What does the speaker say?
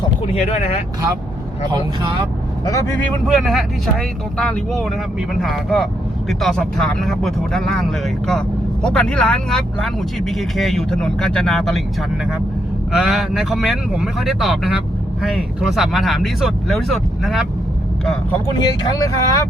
ขอบคุณเฮียด้วยนะฮะ ครับ ครับ ขอบคุณครับ แล้วก็พี่ๆเพื่อนๆนะฮะที่ใช้โตต้ารีโวนะครับ มีปัญหาก็ติดต่อสอบถามนะครับ เบอร์โทรด้านล่างเลย ก็พบกันที่ร้านครับ ร้านหูฉีด BKK อยู่ถนนกาญจนาตลิ่งชันนะครับ ในคอมเมนต์ผมไม่ค่อยได้ตอบนะครับ ให้โทรศัพท์มาถามดีสุดเร็วที่สุดนะครับ ก็ขอบคุณเฮียอีกครั้งนะครับ